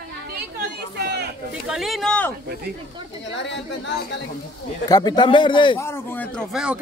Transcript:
Tico dice. Ticolino. Pues sí. En el área del penal, Capitán Verde. Con el trofeo.